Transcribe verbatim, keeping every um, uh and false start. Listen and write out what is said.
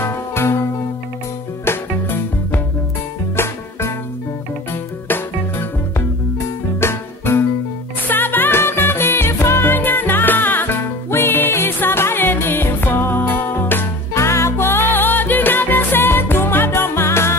Sabanan nin fɔ ɲɛna, wi saba ye nin fɔ. A ko diɲɛ bɛ se tuma dɔ ma.